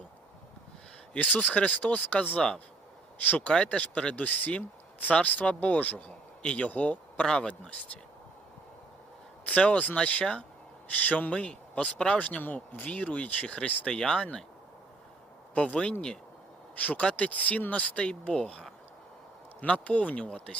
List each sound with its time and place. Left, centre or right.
1.1 s speech: left
3.5 s speech: left
7.3 s speech: centre
9.6 s speech: left
12.2 s speech: left
15.5 s speech: left
19.6 s speech: left